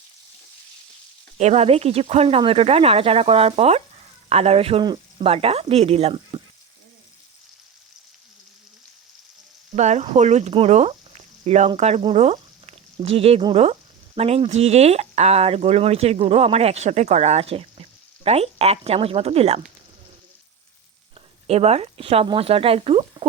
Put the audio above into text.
এভাবে কিছুক্ষণ টমেটোটা নাড়াচাড়া করার পর আদা রসুন বাটা দিয়ে দিলাম। এবার হলুদ গুঁড়ো, লঙ্কার গুঁড়ো, জিরে গুঁড়ো, মানে জিরে আর গোলমরিচের গুঁড়ো আমার একসাথে করা আছে, প্রায় 1 চামচ মতো দিলাম। এবার সব মশলাটা একটু।